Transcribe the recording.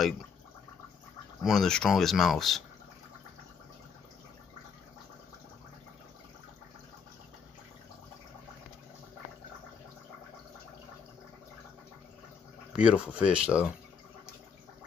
Like one of the strongest mouths. Beautiful fish though.